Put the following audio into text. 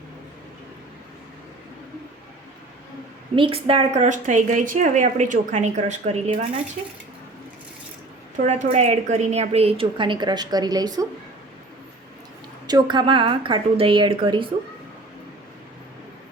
Mix દાળ crush થઈ ગઈ છે. હવે આપણે ચોખાને ક્રશ કરી લેવાના છે. થોડા થોડા એડ કરીને આપણે એ ચોખાને ક્રશ કરી લઈશું. ચોખામાં ખાટું દહીં એડ કરીશું.